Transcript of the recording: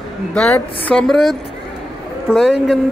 That's Samridh playing in